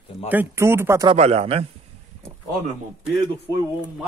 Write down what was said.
Tem tudo para trabalhar, né? Ó, meu irmão, Pedro foi o homem.